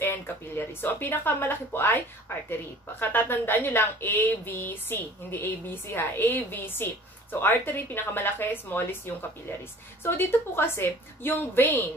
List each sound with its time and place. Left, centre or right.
0.0 s speech: left